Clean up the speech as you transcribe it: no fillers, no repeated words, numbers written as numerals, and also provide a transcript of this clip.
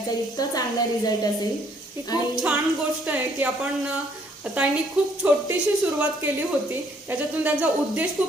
इतका चांगला रिझल्ट असेल. ही खूप छान गोष्ट आहे की आपण ताईंनी खूप छोटीशी सुरुवात केली होती, त्याच्यातून त्यांचा उद्देश खूप.